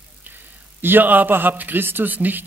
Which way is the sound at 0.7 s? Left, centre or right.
Right.